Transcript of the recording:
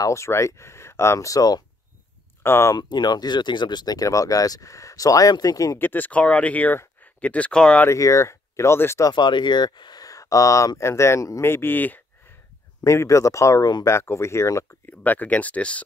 House, right? You know, these are things I'm just thinking about, guys. So I am thinking, get this car out of here, get this car out of here, get all this stuff out of here. And then maybe build a power room back over here and look back against this.